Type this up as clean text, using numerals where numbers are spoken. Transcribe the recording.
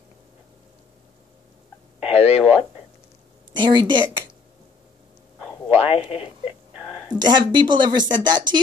Harry what? Hairy dick. Why? Have people ever said that to you?